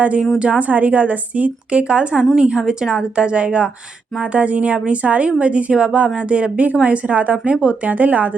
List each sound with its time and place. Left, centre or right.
0.0 s a woman's voice: right